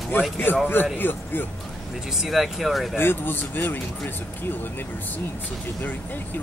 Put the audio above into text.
Liking it already. Yeah. Did you see that kill right there? That was a very impressive kill. I've never seen such a very accurate.